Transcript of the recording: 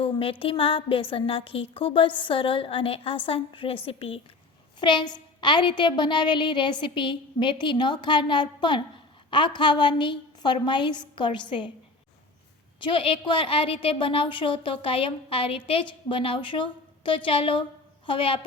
મેથીમાં બેસન નાખી ખૂબ જ સરળ અને આસાન રેસીપી. ફ્રેન્ડ્સ, આ રીતે બનાવેલી રેસીપી મેથી ન ખાનાર પણ આ ખાવાની ફરમાઈશ કરશે. જો એકવાર આ રીતે બનાવશો તો કાયમ આ રીતે જ બનાવશો. તો ચાલો હવે આપણે.